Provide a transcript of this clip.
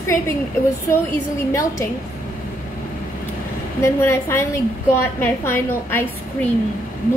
Scraping, it was so easily melting. And then when I finally got my final ice cream.